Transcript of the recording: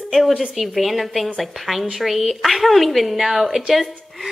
It will just be random things like pine tree. I don't even know. It just,